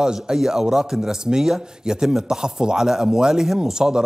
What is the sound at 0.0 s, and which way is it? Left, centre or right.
A man's voice, centre.